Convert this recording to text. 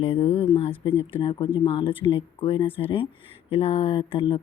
లేదు. మా హస్బెండ్ చెప్తున్నారు, కొంచెం ఆలోచనలు ఎక్కువైనా సరే ఇలా తలనొప్పి.